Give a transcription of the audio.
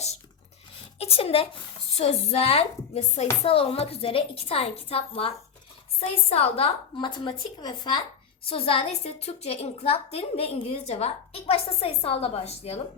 İçinde sözel ve sayısal olmak üzere iki tane kitap var. Sayısalda matematik ve fen, sözelde ise Türkçe, inkılap, din ve İngilizce var. İlk başta sayısalda başlayalım.